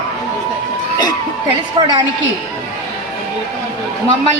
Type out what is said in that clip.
తెలుసుకోవడానికి మమ్మల్ని.